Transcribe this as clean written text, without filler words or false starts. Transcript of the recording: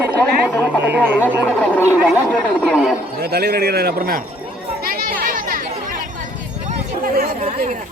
தலைவர் எடுக்கிறார் அப்புறம்.